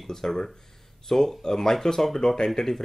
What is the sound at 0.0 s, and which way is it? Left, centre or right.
Speech, centre.